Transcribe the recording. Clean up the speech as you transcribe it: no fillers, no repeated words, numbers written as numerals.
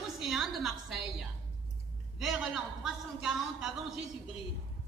Phocéens de Marseille, vers l'an 340 avant Jésus-Christ.